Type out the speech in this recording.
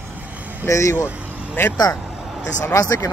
Le digo, neta, te salvaste que no.